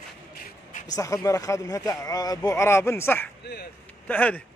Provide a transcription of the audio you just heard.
بصح خدمة راه خادمها تاع بو عرابن صح؟ تاع هذه.